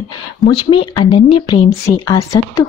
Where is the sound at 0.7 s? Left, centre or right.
Centre.